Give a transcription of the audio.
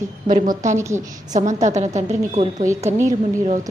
మరి మొత్తానికి సమంత తన తండ్రిని కోల్పోయి కన్నీరు మున్నీరు అవుతున్నారు.